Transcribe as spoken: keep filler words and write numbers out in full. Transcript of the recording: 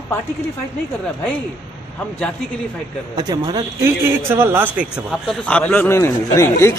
Party के लिए fight नहीं कर रहा है भाई, हम जाति के लिए फाइट कर रहे हैं। अच्छा महाराज, एक एक सवाल, लास्ट एक सवाल। आप आपका तो सवाल ही लोग नहीं नहीं नहीं, एक।